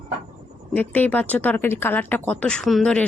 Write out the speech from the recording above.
দেখতেই পাচ্ছ তরকারির কালারটা কত সুন্দর।